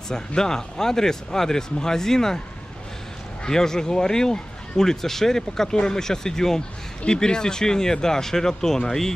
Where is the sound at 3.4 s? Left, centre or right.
Centre.